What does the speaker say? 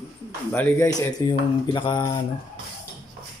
Bali guys, ito yung pinaka ano,